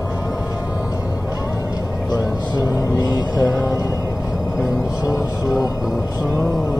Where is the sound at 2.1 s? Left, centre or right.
Left.